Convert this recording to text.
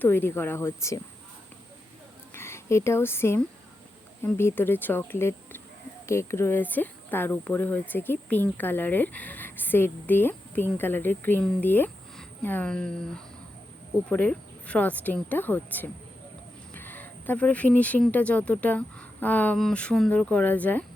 তৈরি করা হচ্ছে। এটাও সেম, ভিতরে চকলেট কেক রয়েছে, তার উপরে হয়েছে কি পিঙ্ক কালারের সেট দিয়ে, পিঙ্ক কালারের ক্রিম দিয়ে উপরের ফ্রস্টিংটা হচ্ছে। তারপরে ফিনিশিংটা যতটা সুন্দর করা যায়।